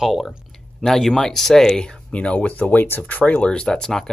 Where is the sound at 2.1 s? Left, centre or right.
Left.